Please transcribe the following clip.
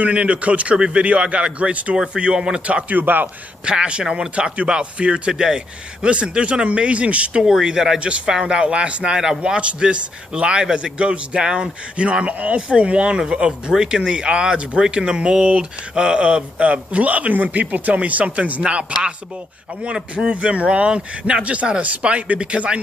Tuning into Coach Kirby video. I got a great story for you. I want to talk to you about passion. I want to talk to you about fear today. Listen, there's an amazing story that I just found out last night. I watched this live as it goes down. You know, I'm all for one of breaking the odds, breaking the mold, of loving when people tell me something's not possible. I want to prove them wrong, not just out of spite, but because I